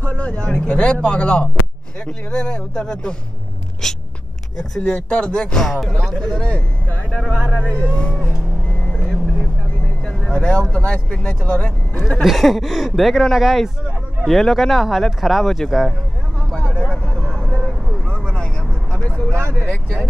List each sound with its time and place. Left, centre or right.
0.0 s a man's voice: left
6.3 s speech: left
7.1 s a man's voice: centre
10.0 s vehicle: centre
10.7 s a man's voice: centre
12.2 s speech: centre
16.5 s vehicle: centre
19.0 s a man's voice: centre